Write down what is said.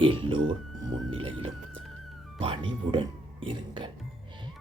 எல்லோர் முன்னிலையிலும் பணிவுடன் இருங்கள்.